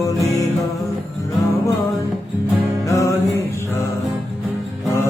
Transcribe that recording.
নিহার আমায় নাহি।